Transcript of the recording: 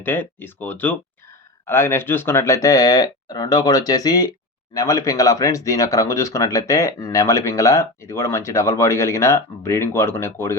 అయితే తీసుకోవచ్చు. అలాగే నెక్స్ట్ చూసుకున్నట్లయితే రెండో కోడి వచ్చేసి నెమలి పింగళ ఫ్రెండ్స్. దీని యొక్క రంగు చూసుకున్నట్లయితే నెమలి పింగళ. ఇది కూడా మంచి డబల్ బాడీ కలిగిన బ్రీడింగ్ వాడుకునే కోడిగా.